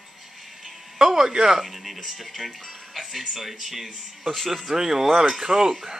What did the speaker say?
Oh my god. You're gonna need a stiff drink? I think so, cheers. A stiff drink and a lot of Coke.